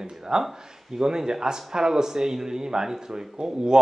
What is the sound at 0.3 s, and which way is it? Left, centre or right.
A man's voice, right.